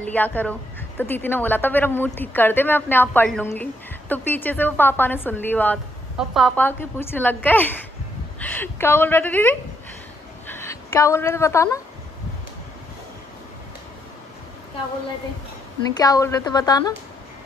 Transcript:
लिया करो। तो दीदी ने बोला था मेरा मूड ठीक कर दे, मैं अपने आप पढ़ लूँगी। तो पीछे से वो पापा ने सुन ली बात और पापा के पूछने लग गए। क्या बोल रहे थे दीदी, क्या बोल रहे थे बताना, क्या बोल रहे थे? नहीं क्या बोल रहे थे बताना।